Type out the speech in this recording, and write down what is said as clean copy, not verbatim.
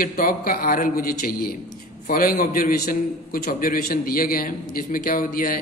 Top का RL मुझे चाहिए। फॉलोइंग ऑब्जर्वेशन, कुछ ऑब्जर्वेशन दिए गए हैं जिसमें क्या दिया है।